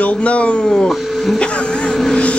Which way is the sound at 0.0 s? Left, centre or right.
Left.